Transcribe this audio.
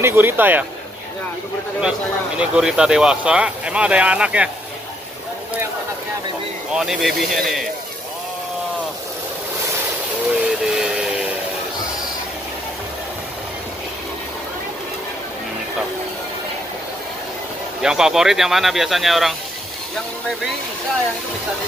Ini gurita ya? Ya, itu gurita dewasa. Ini gurita dewasa. Emang ada yang anaknya? Itu yang anaknya baby. Oh, ini babynya nih. Oh. Wih. Mantap. Yang favorit yang mana biasanya orang? Yang baby bisa, yang itu bisa.